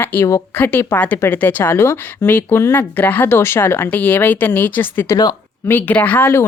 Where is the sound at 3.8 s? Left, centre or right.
Left.